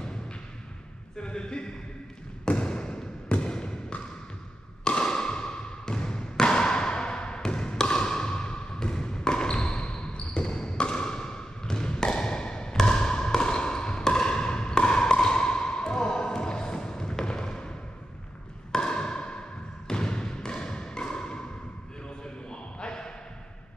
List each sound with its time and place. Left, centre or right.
1.2 s speech: left
2.4 s basketball bounce: left
4.8 s a sound: left
18.7 s ping: centre
19.9 s thump: left
22.2 s a sound: left